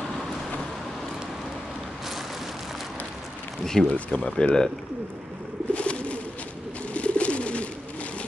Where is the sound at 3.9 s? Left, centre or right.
Left.